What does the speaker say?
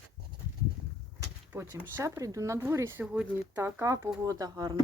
Потім ще прийду. На дворі сьогодні така погода гарна.